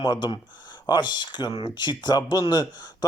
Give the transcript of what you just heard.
Aşkın kitabını.